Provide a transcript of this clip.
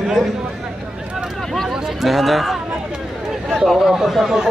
দেখা যাক।